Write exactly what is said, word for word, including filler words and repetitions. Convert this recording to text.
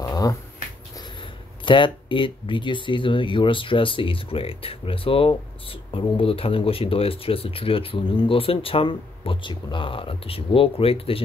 That it reduces your stress is great. 그래서 롱보드 타는 것이 너의 스트레스 줄여주는 것은 참 멋지구나 라는 뜻이고, great 대신.